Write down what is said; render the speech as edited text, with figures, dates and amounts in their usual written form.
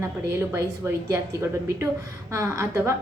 ಪಡೆಯಲು ಬಯಸುವ ವಿದ್ಯಾರ್ಥಿಗಳು ಬಂದುಬಿಟ್ಟು ಅಥವಾ.